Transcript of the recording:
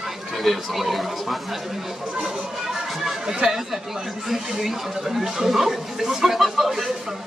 Können wir jetzt auch irgendwas machen? Der Kleine ist halt immer ein bisschen.